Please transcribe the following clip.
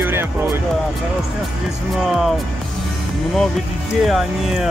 Время проводят. Да, хорошее место. Здесь много детей, они